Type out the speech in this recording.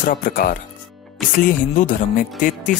प्रकार, इसलिए हिंदू धर्म में 33